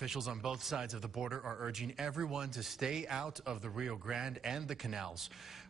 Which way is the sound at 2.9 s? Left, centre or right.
Right.